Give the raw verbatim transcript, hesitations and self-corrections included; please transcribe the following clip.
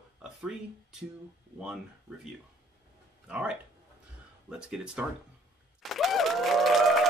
A three, two, one review. All right, let's get it started.